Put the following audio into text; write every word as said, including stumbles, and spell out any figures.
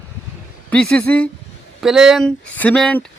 P C C plane cement.